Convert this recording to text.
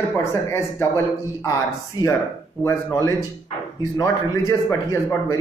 Person, S-E-E-R, seer, who has knowledge. He's not religious, but he has got very